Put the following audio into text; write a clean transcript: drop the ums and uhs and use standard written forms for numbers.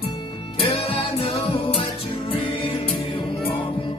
Girl, I know what you really want.